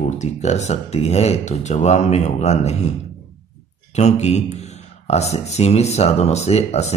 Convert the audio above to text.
पूर्ति कर सकती है? तो जवाब में होगा नहीं, क्योंकि सीमित साधनों से।